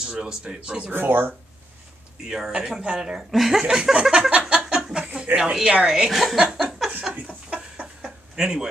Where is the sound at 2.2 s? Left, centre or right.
Centre.